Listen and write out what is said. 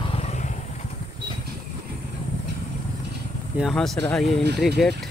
यहाँ से रहा ये एंट्री गेट।